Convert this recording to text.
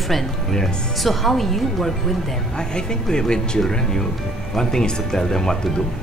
Different. Yes. So how you work with them? I think with children, one thing is to tell them what to do.